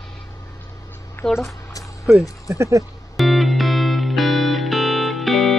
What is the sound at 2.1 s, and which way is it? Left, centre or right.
Speech, centre.